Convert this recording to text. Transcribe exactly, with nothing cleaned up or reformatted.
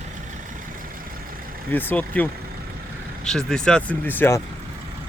Відсотків шістдесят-сімдесят.